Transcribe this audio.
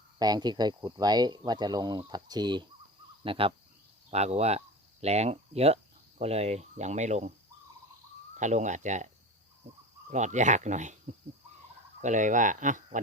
แปลงที่เคยขุดไว้ว่าจะลงผักชี นะครับ ปรากฏว่าแล้งเยอะก็เลยยังไม่ลง ถ้าลงอาจจะ รอดยากหน่อย ก็เลยว่าอ่ะวัน